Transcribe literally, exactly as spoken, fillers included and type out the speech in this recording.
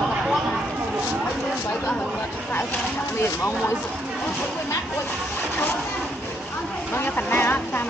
មានបងមួយបងយកកណាអត់?